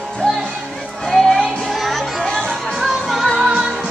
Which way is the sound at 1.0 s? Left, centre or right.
Centre.